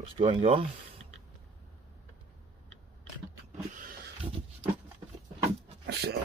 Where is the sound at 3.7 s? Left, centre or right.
Right.